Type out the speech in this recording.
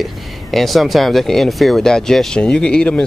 And sometimes that can interfere with digestion. You can eat them in